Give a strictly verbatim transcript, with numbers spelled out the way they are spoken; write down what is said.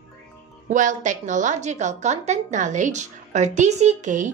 While technological content knowledge, or T C K,